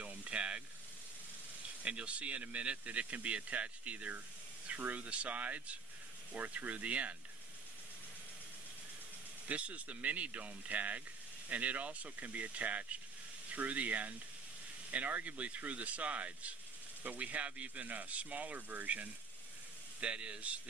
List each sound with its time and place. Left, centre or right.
0.0 s spray: right
1.8 s speech: right
9.5 s speech: right